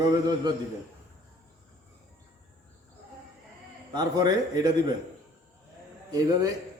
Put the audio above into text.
এভাবে 10 বার দিবেন। তারপরে এটা দিবেন এইভাবে।